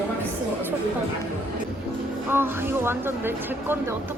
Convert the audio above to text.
미쳤다. 아, 이거 완전 제 건데 어떡.